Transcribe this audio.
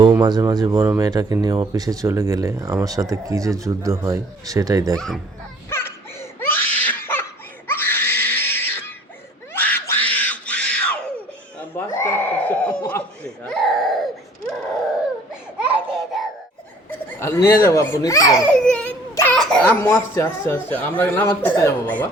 বউ মাঝে মাঝে বড় মেয়েটাকে নিয়ে অফিসে চলে গেলে আমার সাথে কী যে যুদ্ধ হয় সেটাই দেখেন। আর নিয়ে যাবো আব্বু, নিতে যাবো। আম্মু আসছে আসছে আসছে, আমরা নামাজ পড়তে যাবো বাবা।